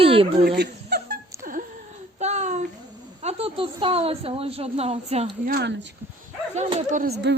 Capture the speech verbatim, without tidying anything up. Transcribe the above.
Були. Так. А тут осталася лише одна оця Яночка. Це ми порозбивали.